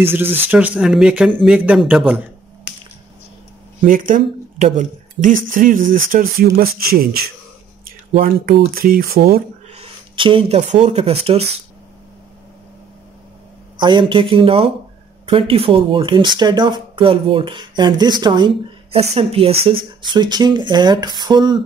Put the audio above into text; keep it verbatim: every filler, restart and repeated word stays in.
These resistors and make, and make them double. Make them double. These three resistors you must change. One, two, three, four. Change the four capacitors. I am taking now twenty-four volt instead of twelve volt, and this time S M P S is switching at full.